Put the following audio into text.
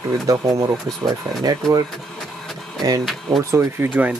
With the home or office Wi-Fi network. And also if you join